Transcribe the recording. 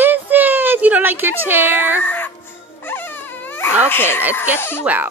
Is it? You don't like your chair? Okay, let's get you out.